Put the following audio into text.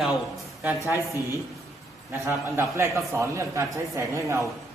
เงาการใช้สี นะครับ อันดับแรกก็สอนเรื่องการใช้แสงและเงา